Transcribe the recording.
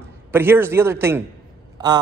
But here's the other thing.